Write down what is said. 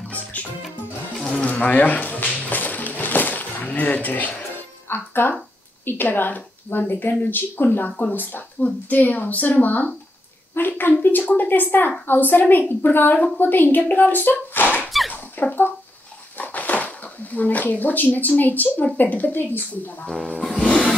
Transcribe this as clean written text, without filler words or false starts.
అమ్మయ్యా, అన్నీ తెచ్చేసి. అక్క ఇట్లా కాదు, వాని దగ్గర నుంచి కొన్ని లాక్కొని వస్తా. వద్దే, అవసరమా? వాడికి కనిపించకుండా తెస్తా. అవసరమే, ఇప్పుడు కావకపోతే ఇంకెప్పుడు కాలుస్తా? పట్టుకో. మనకేవో చిన్న చిన్న ఇచ్చి వాడు పెద్ద పెద్ద తీసుకుంటాడా?